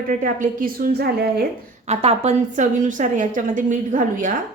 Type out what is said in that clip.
बटाटे आपले किसून झाले आहेत. आता आपण चवीनुसार याच्यामध्ये मीठ घालूया.